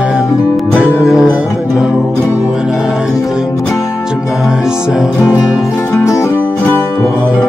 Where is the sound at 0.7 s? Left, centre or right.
Centre.